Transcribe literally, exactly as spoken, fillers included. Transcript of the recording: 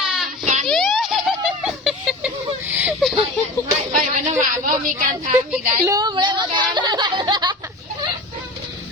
ไปมันว่าบ่มีการถามอีกได้ ลืมแล้วว่า